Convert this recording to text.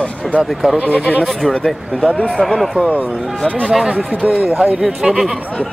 خو دا د کارو د وجې نه سي جوړېدی. نو دا دوست راغلو، خو ظالم ځوان بیخي دی های ریټس ولي.